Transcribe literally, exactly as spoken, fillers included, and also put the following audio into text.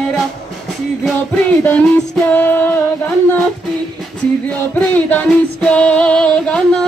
Ψιδιοπρύτανης κι αγανακτή, ψιδιοπρύτανης κι αγανακτή.